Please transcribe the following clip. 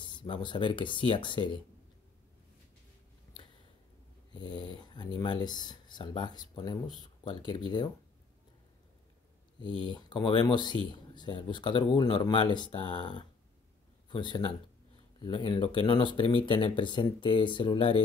Vamos a ver que sí accede. Animales salvajes ponemos, cualquier video. Y como vemos, sí, o sea, el buscador Google normal está funcionando. En lo que no nos permite en el presente celular.